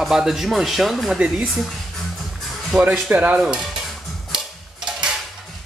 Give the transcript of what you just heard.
Rabada desmanchando, uma delícia. Agora esperar o